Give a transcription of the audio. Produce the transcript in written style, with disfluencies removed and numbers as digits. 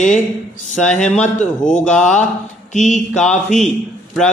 सहमत होगा कि काफ़ी।